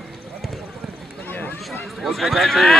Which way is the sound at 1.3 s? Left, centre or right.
Left.